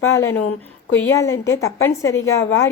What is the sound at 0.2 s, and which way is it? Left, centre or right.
A woman's voice, centre.